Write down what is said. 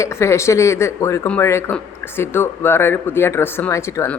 Facial ചെയ്ത് ഒരുക്കുമ്പോഴേക്കും സിദ്ധു വേറൊരു പുതിയ ഡ്രസ്സും വാങ്ങിച്ചിട്ട് വന്നു.